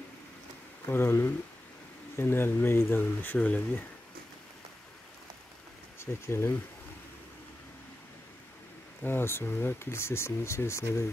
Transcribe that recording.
Oranın genel meydanını şöyle bir çekelim. Daha sonra kilisesinin içerisine de.